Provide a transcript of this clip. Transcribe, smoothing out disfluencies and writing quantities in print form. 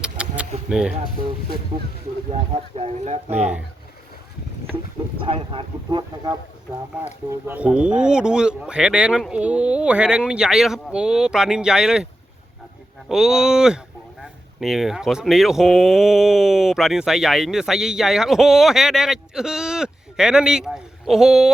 นี่ เบอร์เฟซบุ๊กสุริยาพัฒน์ใหญ่และก็ นี่ สิริชัยหาดกินทวดนะครับ สามารถดูย้อน โหดูแหแดงนั้น โอ้แหแดงมันใหญ่แล้วครับ โอ้ปลานิลใหญ่เลย โอ้ย นี่ขอนี่โอ้โหปลานิลไซส์ใหญ่มีแต่ไซส์ใหญ่ๆครับโอ้โหแหแดงไอ้เออแหนั้นอีก โอ้โห